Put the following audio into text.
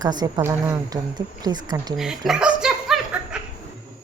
కాసేపు అలానే ఉంటుంది. Please continue friends.